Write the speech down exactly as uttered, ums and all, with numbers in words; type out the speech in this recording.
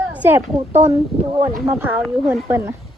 แซ่บคูต้นทุกคนมะพร้าวอยู่เฮือนเปิ้นนะ.